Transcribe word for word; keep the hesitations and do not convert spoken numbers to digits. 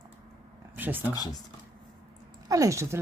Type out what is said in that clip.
Wszystko. To wszystko. Ale jeszcze tyle.